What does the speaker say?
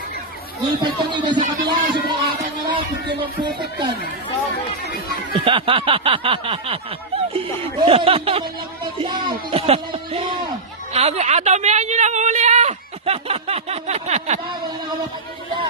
Lipat yung iba sa kabila, sobrang ata na lang, hindi maputot yan. Uy, hindi man lang yan, sa kabila nila. Adamihan nyo ng huli ah! Wala na.